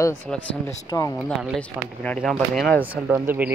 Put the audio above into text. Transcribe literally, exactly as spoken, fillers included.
Selection லிஸ்ட்டும் அவங்க வந்து analyse பண்ணிட்டு பின்னாடி தான் பார்த்தீங்கன்னா ரிசல்ட் வந்து வெளி.